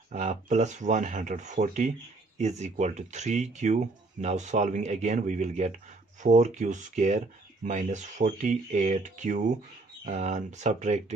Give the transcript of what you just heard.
plus 140 is equal to 3q. Now solving again, we will get 4q square minus 48q, and subtract.